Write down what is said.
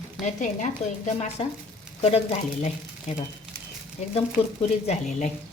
नाही तर ना तो एकदम असा कडक झालेला आहे. हे बघ, एकदम कुरकुरीत झालेला आहे.